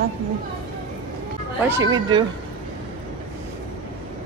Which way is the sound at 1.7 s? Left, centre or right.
Centre.